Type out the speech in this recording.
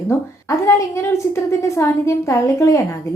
അതിനാൽ ഇങ്ങനൊരു ചിത്രത്തിന്റെ സാന്നിധ്യം തള്ളിക്കളയാനാകില്ല.